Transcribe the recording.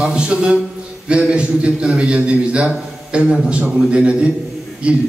Tartışıldı ve Meşrutiyet dönemi geldiğimizde Enver Paşa bunu denedi. Bir